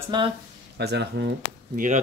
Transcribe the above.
עצמה, אז אנחנו נראה.